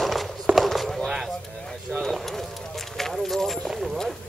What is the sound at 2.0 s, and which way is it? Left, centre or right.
Clip-clop, centre.